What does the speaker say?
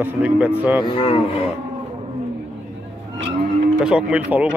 Nosso amigo Beto Santos. Ó. Pessoal, como ele falou,